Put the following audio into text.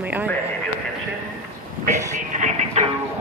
My eye.